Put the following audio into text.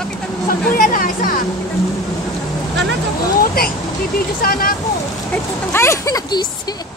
10 yan na, isa. Talaga ba? Puti! Magbibideo sana ako. Ay, putang. Ay, nagising.